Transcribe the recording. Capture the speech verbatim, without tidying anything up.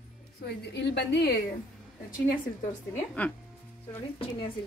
So ಇದು ಇಲ್ಲಿ ಬಂದು ಚೀನಿಯಾ ಸಿಲ್ಕ್ ತೋರಿಸ್ತೀನಿ. ಸೊ ನೋಡಿ, ಚೀನಿಯಾ ಸಿಲ್ಕ್.